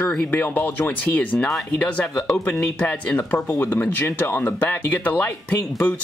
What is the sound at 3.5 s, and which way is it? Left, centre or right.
Speech, left.